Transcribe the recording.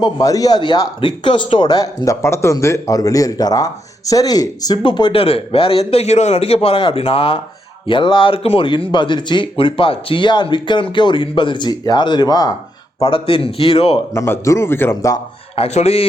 மரியாதையாக ரிக்வஸ்டோட இந்த படத்தை வந்து அவர் வெளியேறிட்டாராம். சரி, சிம்பு போயிட்டாரு, வேற எந்த ஹீரோ நடிக்க போகிறாங்க அப்படின்னா எல்லாருக்கும் ஒரு இன்ப அதிர்ச்சி. குறிப்பாக சியான் விக்ரம்கே ஒரு இன்ப அதிர்ச்சி. யார் தெரியுமா? படத்தின் ஹீரோ நம்ம துருவ் விக்ரம் தான். ஆக்சுவலி.